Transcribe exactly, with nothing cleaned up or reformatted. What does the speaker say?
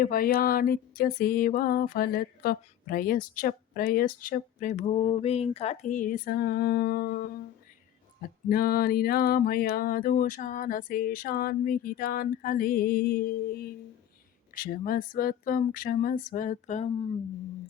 సేవయా నిత్యసేవాఫలత్వం ప్రయశ్చ ప్రయశ్చ ప్రభో వెంకటేశ. అజ్ఞానినా మయా దోషానశేషాన్ విహితాన్ హలే క్షమస్వ త్వం క్షమస్వ త్వం.